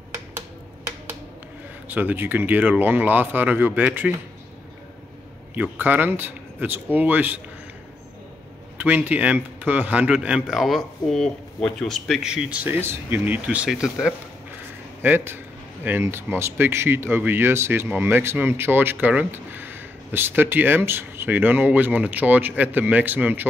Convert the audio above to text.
So that you can get a long life out of your battery. Your current, it's always 20 amp per 100 amp hour, or what your spec sheet says you need to set it up at. And my spec sheet over here says my maximum charge current is 30 amps, so you don't always want to charge at the maximum charge.